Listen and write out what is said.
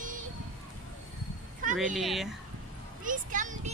Really? Please come.